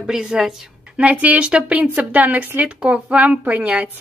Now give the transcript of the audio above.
Обрезать. Надеюсь, что принцип данных следков вам понятен.